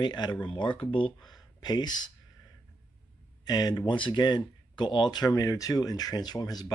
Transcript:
At a remarkable pace, and once again go all Terminator 2 and transform his